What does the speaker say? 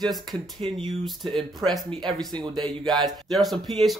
Just continues to impress me every single day, you guys. There are some PA